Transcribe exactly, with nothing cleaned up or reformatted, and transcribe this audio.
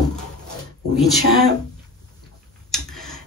WeChat.